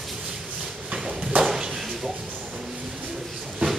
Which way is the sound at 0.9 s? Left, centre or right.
Right.